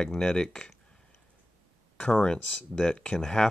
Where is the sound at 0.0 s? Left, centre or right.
Centre.